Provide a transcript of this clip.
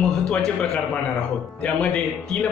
महत्त्वाचे प्रकार पाहणार आहोत. त्यामध्ये तीन.